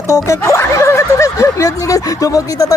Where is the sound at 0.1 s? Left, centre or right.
Left.